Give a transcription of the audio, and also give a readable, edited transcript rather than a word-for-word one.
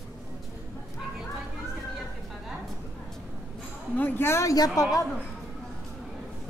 En el baño ese había que pagar. No, ya pagado.